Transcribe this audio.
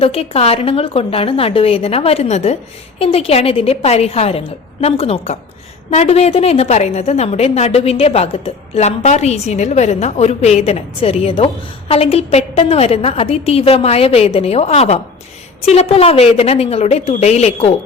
എന്തൊക്കെ കാരണങ്ങൾ കൊണ്ടാണ് നടുവേദന വരുന്നത്, എന്തൊക്കെയാണ് ഇതിന്റെ പരിഹാരങ്ങൾ, നമുക്ക് നോക്കാം. നടുവേദന എന്ന് പറയുന്നത് നമ്മുടെ നടുവിന്റെ ഭാഗത്ത് ലംബാർ റീജിയനിൽ വരുന്ന ഒരു വേദന, ചെറിയതോ അല്ലെങ്കിൽ പെട്ടെന്ന് വരുന്ന അതിതീവ്രമായ വേദനയോ ആവാം. ചിലപ്പോൾ ആ വേദന നിങ്ങളുടെ തുടയിലേക്കോ